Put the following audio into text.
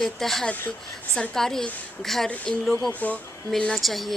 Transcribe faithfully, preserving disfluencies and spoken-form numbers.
के तहत सरकारी घर इन लोगों को मिलना चाहिए।